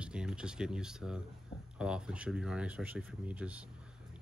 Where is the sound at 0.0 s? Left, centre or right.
Centre.